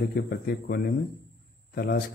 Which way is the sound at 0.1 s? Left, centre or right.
Left.